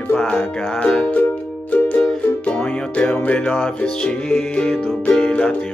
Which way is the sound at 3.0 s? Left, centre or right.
Left.